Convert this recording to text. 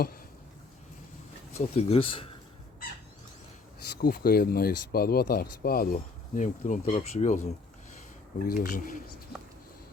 Co tygrys? Skówka jedna jej spadła, tak, spadła. Nie wiem, którą teraz przywiozłem. Bo widzę, że